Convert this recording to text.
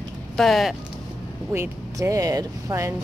But we did find